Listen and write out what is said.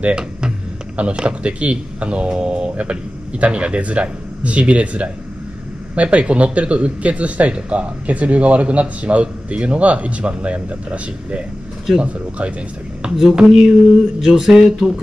で、比較的、やっぱり痛みが出づらい、しびれづらい。まあ、やっぱりこう乗ってるとうっ血したりとか血流が悪くなってしまうっていうのが一番の悩みだったらしいんで、じゃあ、まあ、それを改善したり。俗に言う女性特